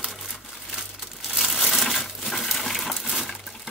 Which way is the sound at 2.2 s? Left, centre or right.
Centre.